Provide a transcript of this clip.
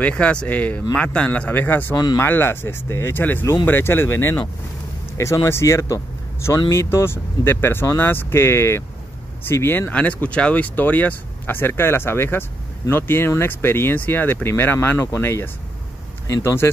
Abejas matan, las abejas son malas, échales lumbre, échales veneno. Eso no es cierto. Son mitos de personas que, si bien han escuchado historias acerca de las abejas, no tienen una experiencia de primera mano con ellas. Entonces,